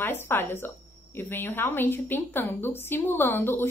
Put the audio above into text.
Mais falhas, ó. E venho realmente pintando, simulando o